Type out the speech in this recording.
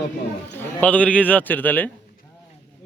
কত করে কেজি যাচ্ছে রে তাহলে?